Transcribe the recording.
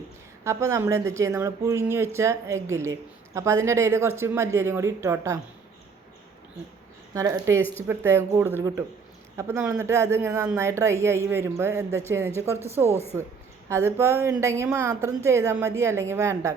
അപ്പോൾ നമ്മൾ എന്താ ചെയ്യുക, നമ്മൾ പുഴുങ്ങി വെച്ച എഗ്ഗില്ലേ, അപ്പോൾ അതിന്റെ ഇടയിൽ കുറച്ച് മല്ലിയിലയും കൂടി ഇട്ടോട്ടാ, നല്ല ടേസ്റ്റ് പ്രത്യേകം കൂടുതൽ കിട്ടും. അപ്പോൾ നമ്മൾ എന്നിട്ട് അതിങ്ങനെ നന്നായി ഡ്രൈ ആയി വരുമ്പോൾ എന്താ ചെയ്യുന്നത് വെച്ചാൽ കുറച്ച് സോസ്, അതിപ്പോൾ ഉണ്ടെങ്കിൽ മാത്രം ചെയ്താൽ മതി, അല്ലെങ്കിൽ വേണ്ട.